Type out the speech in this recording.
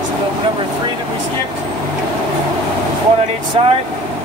Smoke number 3 that we skipped. One on each side.